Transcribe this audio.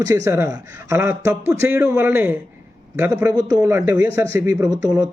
చేశారా? అలా తప్పు చేయడం వలనే గత ప్రభుత్వంలో అంటే వైఎస్ఆర్సీపీ ప్రభుత్వంలో.